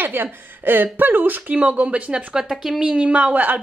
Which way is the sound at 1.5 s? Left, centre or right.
Right.